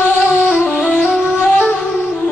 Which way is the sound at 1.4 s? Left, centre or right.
Left.